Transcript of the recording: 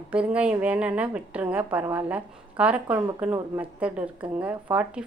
பெருங்காயம் வேணான்னா விட்டுருங்க, பரவாயில்ல. காரக்குழம்புக்குன்னு ஒரு மெத்தட் இருக்குங்க. 40.